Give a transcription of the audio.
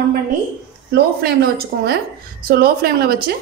On பண்ணி low ஃப்ளேமில் வச்சுக்கோங்க. ஸோ லோ ஃப்ளேமில் வச்சு.